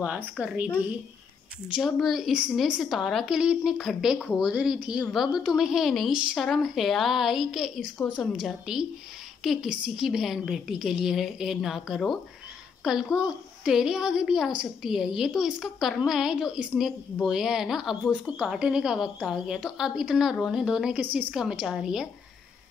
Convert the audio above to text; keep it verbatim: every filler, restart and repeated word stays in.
बकवास कर रही थी, जब इसने सितारा के लिए इतने खड्डे खोद रही थी, वब तुम्हें नहीं शर्म हया आई कि इसको समझाती कि किसी की बहन बेटी के लिए ये ना करो, कल को तेरे आगे भी आ सकती है। ये तो इसका कर्म है जो इसने बोया है ना, अब वो उसको काटने का वक्त आ गया। तो अब इतना रोने धोने किस चीज़ का मचा रही है?